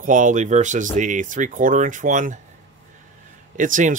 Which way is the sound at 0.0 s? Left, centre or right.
Right.